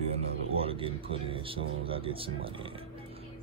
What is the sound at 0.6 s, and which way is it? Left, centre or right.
Speech, centre.